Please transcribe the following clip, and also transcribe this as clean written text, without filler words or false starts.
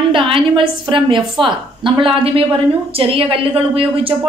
Animals from afar. നമ്മൾ ആദ്യമേ പറഞ്ഞു, ചെറിയ കല്ലുകൾ ഉപയോഗിച്ചപ്പോൾ.